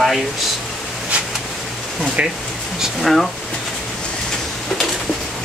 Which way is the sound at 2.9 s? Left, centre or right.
Centre.